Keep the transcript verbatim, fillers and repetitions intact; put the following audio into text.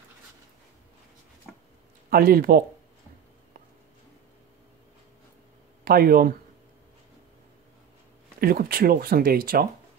알릴복, 바이옴 백구십칠로 구성되어 있죠.